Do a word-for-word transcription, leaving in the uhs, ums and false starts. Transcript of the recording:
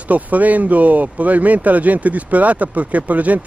Sto offrendo probabilmente alla gente disperata, perché per la gente